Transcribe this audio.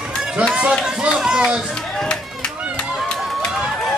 10 seconds left, guys.